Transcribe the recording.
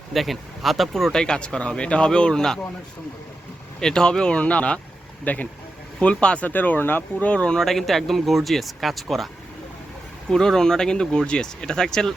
দেখেন হাতা পুরোটাই কাজ করা হবে। এটা হবে ওড়না, অনেক সুন্দর। এটা হবে ওড়না। দেখেন ফুল 5 হাতের ওড়না, পুরো ওড়নাটা কিন্তু একদম গর্জিয়াস কাজ করা, পুরো ওড়নাটা কিন্তু গর্জিয়াস। এটা থাকছে।